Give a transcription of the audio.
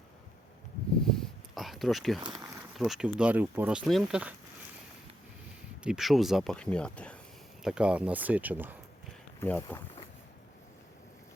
Трошки вдарив по рослинках і пішов запах м'яти. Така насичена м'ята.